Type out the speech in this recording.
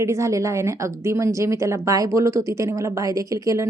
Ready झालेला आहे आणि अगदी म्हणजे मी त्याला बाय बोलत होती, त्याने मला बाय देखील केलं.